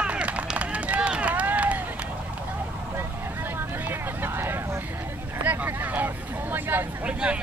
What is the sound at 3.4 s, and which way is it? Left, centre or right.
Vehicle, right.